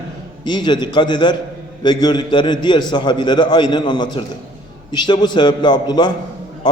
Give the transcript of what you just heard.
iyice dikkat eder ve gördüklerini diğer sahabilere aynen anlatırdı. İşte bu sebeple Abdullah.